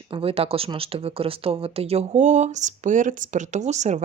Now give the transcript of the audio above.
Ви також можете використовувати його, спирт, спиртову серветку.